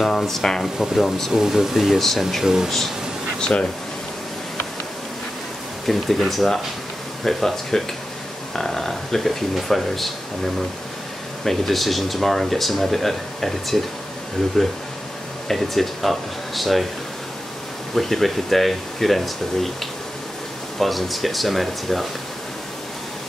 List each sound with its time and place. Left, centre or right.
0.0 s speech: centre
1.3 s speech: centre
2.0 s speech: centre
2.4 s speech: centre
3.3 s speech: centre
5.9 s speech: centre
15.4 s speech: centre
17.9 s speech: centre
20.8 s speech: centre